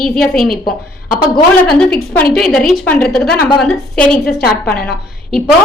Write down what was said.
ஈஸியாக சேமிப்போம். அப்போ கோலை வந்து ஃபிக்ஸ் பண்ணிட்டு இதை ரீச் பண்ணுறதுக்கு தான் நம்ம வந்து சேவிங்ஸை ஸ்டார்ட் பண்ணணும். இப்போ.